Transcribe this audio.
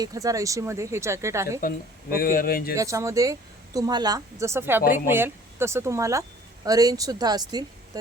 1080मध्ये हे जॅकेट आहे. पण वेगवेगळ्या रेंजेस. याच्यामध्ये तुम्हाला जसं फॅब्रिक मिळेल तसं तुम्हाला रेंज सुद्धा असतील. तर.